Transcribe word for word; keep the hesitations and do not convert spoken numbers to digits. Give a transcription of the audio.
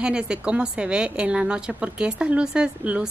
De cómo se ve en la noche, porque estas luces lucen.